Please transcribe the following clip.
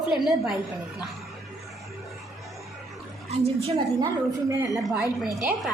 ஃப்ளேமில் பாயில் பண்ணிக்கலாம். 5 நிமிஷம் பார்த்திங்கன்னா லோ ஃப்ளேமில் நல்லா பாயில் பண்ணிட்டேன். இப்போ.